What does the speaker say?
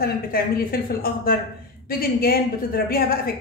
بتعملي فلفل أخضر، بدنجان، بتضربيها بقى في.